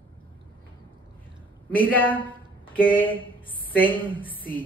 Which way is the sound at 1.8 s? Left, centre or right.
Centre.